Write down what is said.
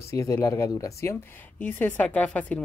Si es de larga duración y se saca fácilmente.